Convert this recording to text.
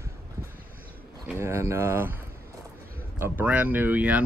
And a brand new